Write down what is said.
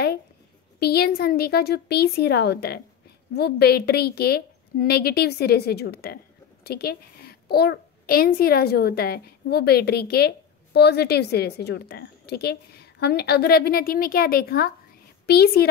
PN संधि का जो पी सिरा होता है वो बैटरी के नेगेटिव सिरे से जुड़ता है, ठीक है, और एन सिरा जो होता है वो बैटरी के पॉजिटिव सिरे से जुड़ता है, ठीक है। हमने अग्र अभिनति में क्या देखा, पी सिरा।